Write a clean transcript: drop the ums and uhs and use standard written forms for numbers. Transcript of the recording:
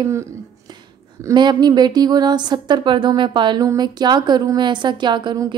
मैं अपनी बेटी को ना 70 पर्दों में पालूँ, मैं क्या करूँ, मैं ऐसा क्या करूँ कि।